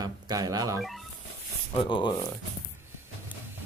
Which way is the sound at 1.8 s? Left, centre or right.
Centre.